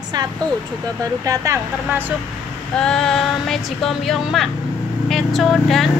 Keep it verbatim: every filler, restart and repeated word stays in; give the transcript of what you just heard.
Satu juga baru datang, termasuk eh, Magicom Yongma, Eco dan